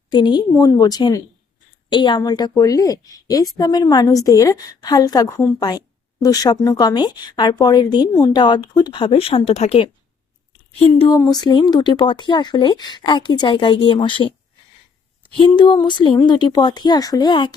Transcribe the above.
তিনি মন বোঝেন। এই আমলটা করলে ইসলামের মানুষদের হালকা ঘুম পায়, দুঃস্বপ্ন কমে, আর পরের দিন মনটা অদ্ভুতভাবে শান্ত থাকে। হিন্দু ও মুসলিম দুটি পথই আসলে একই জায়গায় গিয়ে বসে। হিন্দু ও মুসলিম দুটি পথই আসলে একই।